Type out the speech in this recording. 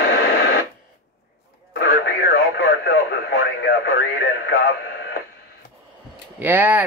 The repeater all to ourselves this morning, Fareed and Cobb. Yeah,